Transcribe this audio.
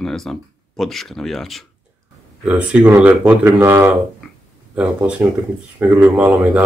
Ne znam, podrška navijača? Sigurno da je potrebna. Evo, poslednju utakmicu smo igrali u Malom.